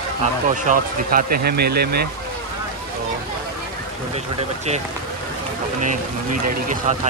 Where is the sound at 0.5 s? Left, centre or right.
Right.